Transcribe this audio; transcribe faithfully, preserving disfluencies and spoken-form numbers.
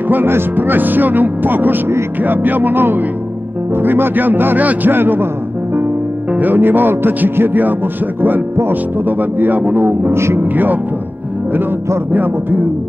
Quell'espressione un po' così che abbiamo noi prima di andare a Genova, e ogni volta ci chiediamo se quel posto dove andiamo non ci inghiotta e non torniamo più.